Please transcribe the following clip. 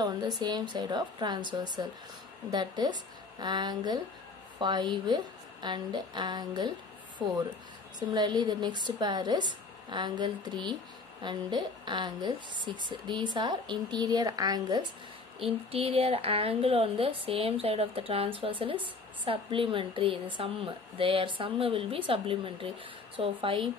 On the same side of transversal, that is angle 5 and angle 4. Similarly, the next pair is angle 3 and angle 6. These are interior angles. Interior angle on the same side of the transversal is supplementary. The sum, their sum will be supplementary. So 5